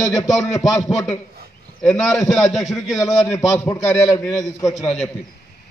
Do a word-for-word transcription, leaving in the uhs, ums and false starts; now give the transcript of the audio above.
చెప్తా ఉన్నాను, passport NRSL అధ్యక్షుడికి తెలియదు, నేను పాస్పోర్ట్ కార్యాలయం నేనే తీసుకొచ్చిన అని చెప్పి.